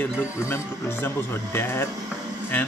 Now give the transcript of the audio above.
Resembles her dad and